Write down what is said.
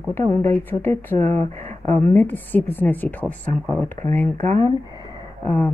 და უნდა იცოდეთ, მეტ სიბრძნეს ითხოვს სამყარო თქვენგან.